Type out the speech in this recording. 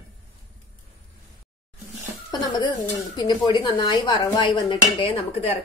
അപ്പൊ നമ്മൾ പിന്നെ പൊടി നന്നായി വറവായി വന്നിട്ടുണ്ട്. നമുക്കിത്